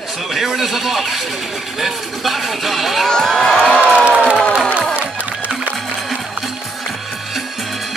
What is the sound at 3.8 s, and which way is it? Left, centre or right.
Crowd, right.